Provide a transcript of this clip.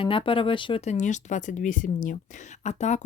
Не перевищувати ніж 28 днів. А також